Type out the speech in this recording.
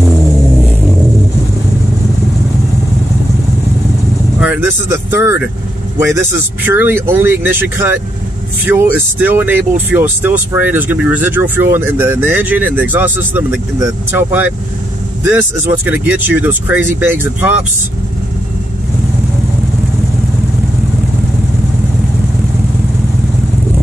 All right, this is the third way. This is purely only ignition cut. Fuel is still enabled. Fuel is still spraying. There's going to be residual fuel in the engine, in the exhaust system, in the tailpipe. This is what's going to get you those crazy bangs and pops.